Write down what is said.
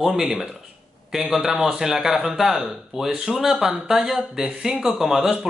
milímetros. ¿Qué encontramos en la cara frontal? Pues una pantalla de 5,2